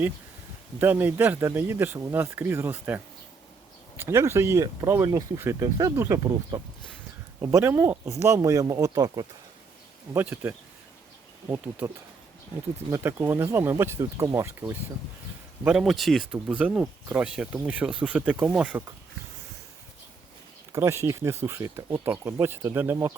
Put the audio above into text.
Де не йдеш, де не їдеш, вона скрізь росте. Як же її правильно сушити? Все дуже просто. Беремо, зламуємо отак от. Бачите? Отут от. Ну, тут ми такого не зламуємо, бачите, тут комашки ось. Беремо чисту бузину краще, тому що сушити комашок краще їх не сушити. Отак от, бачите, де нема.